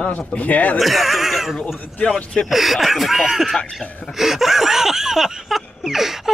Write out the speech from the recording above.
Off the Yeah, they have to get rid of all. Do you know how much Tipp-Ex that's going to cost the taxpayer?